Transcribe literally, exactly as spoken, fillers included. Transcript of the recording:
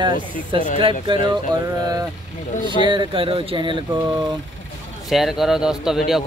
Subscribe करो और share करो चैनल को। शेयर करो दोस्तों वीडियो।